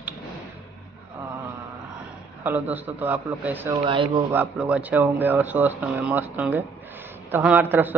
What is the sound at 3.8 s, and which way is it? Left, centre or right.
Speech, centre.